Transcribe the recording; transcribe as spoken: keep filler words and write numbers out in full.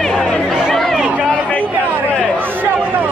You gotta make that play.